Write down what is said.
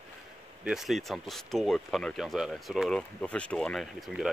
Det är slitsamt att stå upp här nu kan jag säga det. Så då förstår ni liksom grejen.